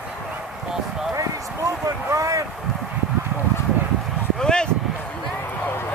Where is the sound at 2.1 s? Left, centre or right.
Right.